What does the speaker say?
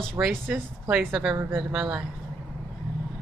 Most racist place I've ever been in my life.